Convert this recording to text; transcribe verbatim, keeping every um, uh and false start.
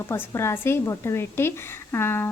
పసుపు రాసి బొట్టు పెట్టి.